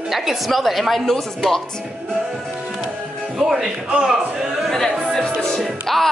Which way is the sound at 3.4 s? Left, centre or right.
Centre.